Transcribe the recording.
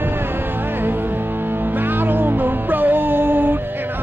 I'm out on the road and